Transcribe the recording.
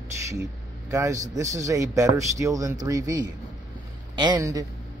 Sheet. Guys, this is a better steel than 3V. And